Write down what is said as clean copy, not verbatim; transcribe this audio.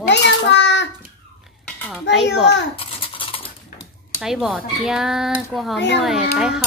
Cái vỏ thia cô họ mua cái.